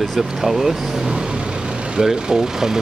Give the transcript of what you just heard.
Reserve Towers, very old.